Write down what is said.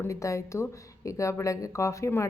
ಕೊಂಡಿದ್ದಾಯಿತು. ಈಗ ಬೆಳಗ್ಗೆ ಕಾಫಿ.